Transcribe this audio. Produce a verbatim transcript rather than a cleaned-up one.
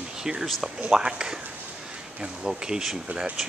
Here's the plaque and the location for that.